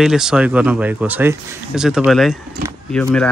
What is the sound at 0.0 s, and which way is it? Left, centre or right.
Speech, centre.